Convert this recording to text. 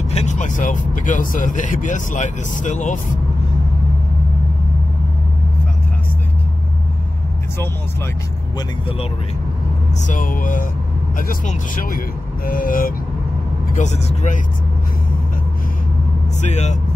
Pinch myself because the ABS light is still off. Fantastic. It's almost like winning the lottery. So I just wanted to show you because it's great. See ya.